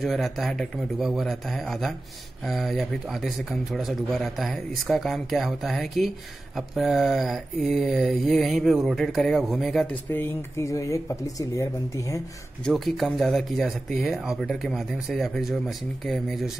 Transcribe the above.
जो रहता है डक्ट में डूबा हुआ रहता है आधा या फिर आधे से कम थोड़ा सा डूबा रहता है। इसका काम क्या होता है कि अब ये यहीं पे रोटेट करेगा, घूमेगा, तो इस पर इंक की जो एक पतली सी लेयर बनती है जो कि कम ज़्यादा की जा सकती है ऑपरेटर के माध्यम से या फिर जो मशीन के में जो।